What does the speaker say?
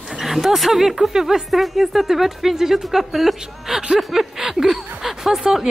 To sobie kupię, bo jestem niestety 1,50 m w kapeluszu, żeby fasol...